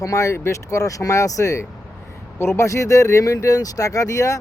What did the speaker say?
সময় বেস্ট করার সময় আছে? প্রবাসীদের রেমিটেন্স টাকা দিয়া।